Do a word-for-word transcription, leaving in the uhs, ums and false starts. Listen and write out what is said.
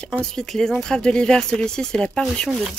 Ensuite, Les Entraves de l'hiver, celui-ci c'est la parution de